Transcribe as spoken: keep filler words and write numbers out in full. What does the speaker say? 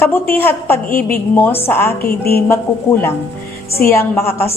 Kabutiha't pag-ibig mo sa akin di magkukulang, siyang makakas.